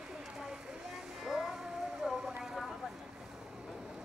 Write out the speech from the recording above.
に対しローアウトを行います。